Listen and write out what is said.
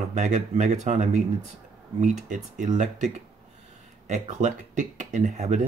Of Megaton and meet its eclectic inhabitants.